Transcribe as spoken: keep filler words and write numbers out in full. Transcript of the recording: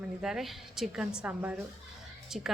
ಬಂದಿದ್ದಾರೆ. Chicken sambar, chicken.